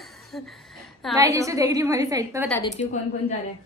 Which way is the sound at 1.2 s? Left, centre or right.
Centre.